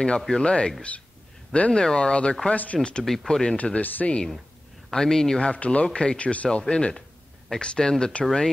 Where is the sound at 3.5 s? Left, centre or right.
Left.